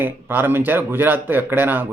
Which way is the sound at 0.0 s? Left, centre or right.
Right.